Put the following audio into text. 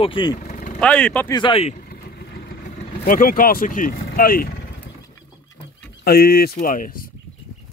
Pouquinho. Aí, pra pisar aí. Coloquei um calço aqui. Aí. Aí, isso, Laércio.